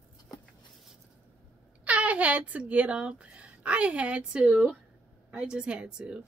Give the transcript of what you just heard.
I had to get them. I had to. I just had to.